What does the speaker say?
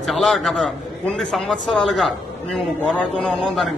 చాలా గత కొన్ని సంవత్సరాలుగా మేము పోరాడుతూనే ఉన్నాం. దానికి.